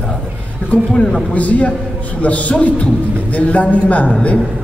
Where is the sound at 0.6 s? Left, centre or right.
Left.